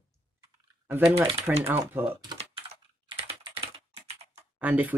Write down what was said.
And then let's print output. And if we